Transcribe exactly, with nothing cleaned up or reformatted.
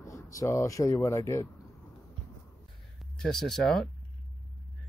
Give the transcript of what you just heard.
So I'll show you what I did. Test this out.